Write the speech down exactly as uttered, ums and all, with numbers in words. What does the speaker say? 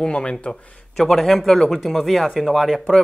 Momento. Yo, por ejemplo, en los últimos días, haciendo varias pruebas,